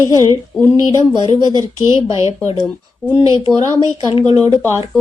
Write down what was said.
உன்னிடம் வருவதற்கே பயப்படும். உன்னை பொறாமை கண்களோடு பார்க்க.